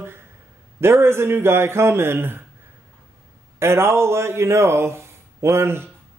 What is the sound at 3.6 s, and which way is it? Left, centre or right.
A man's voice, right.